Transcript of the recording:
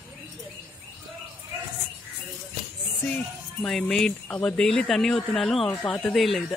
See my maid, அவள் daily தண்ணி ஊற்றினாலும் அவள் பார்த்ததே இல்லை இதை.